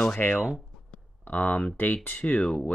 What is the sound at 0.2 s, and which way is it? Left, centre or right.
Speech, left.